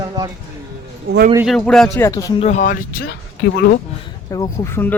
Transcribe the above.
আর ওভারব্রিজের উপরে আছি, এত সুন্দর হাওয়া দিচ্ছে কি বলবো। দেখো খুব সুন্দর।